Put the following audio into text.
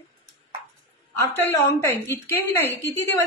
After long time, इतकेही नाही, किती दिवस.